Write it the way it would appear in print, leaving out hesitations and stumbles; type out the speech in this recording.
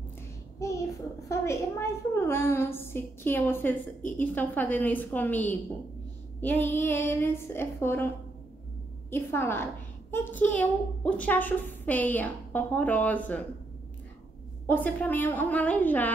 E aí eu falei, é mais um lance que vocês estão fazendo isso comigo. E aí eles foram e falaram, é que eu te acho feia, horrorosa. Você pra mim é uma aleijada.